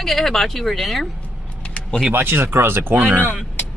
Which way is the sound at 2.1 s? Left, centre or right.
Right.